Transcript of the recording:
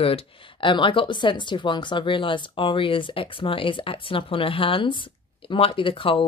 Good. I got the sensitive one because I realised Aaria's eczema is acting up on her hands. It might be the cold.